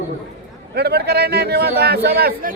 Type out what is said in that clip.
गडबड करायला नाही, निवांत. हा, शाबास.